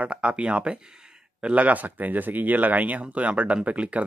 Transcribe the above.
आप यहाँ पे लगा सकते हैं। जैसे कि ये लगाएंगे हम तो यहाँ पर डन पे क्लिक कर।